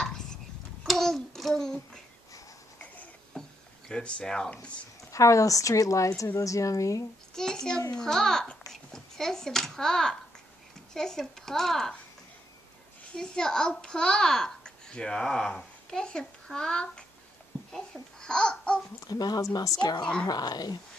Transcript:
Gunk, gunk. Good sounds. How are those street lights? Are those yummy? This is a park. This is a park. This is a park. This is a park. Yeah. This is a park. This is a park. Emma has mascara on her eye.